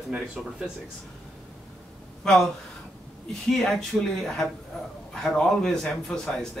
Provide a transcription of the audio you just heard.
Mathematics over physics? Well, he actually had always emphasized the